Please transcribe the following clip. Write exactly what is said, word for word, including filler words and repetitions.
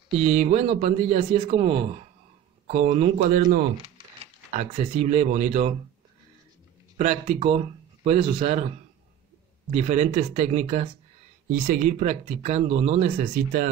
Y bueno, pandilla, así es como con un cuaderno accesible, bonito, práctico, puedes usar diferentes técnicas y seguir practicando. No necesitas.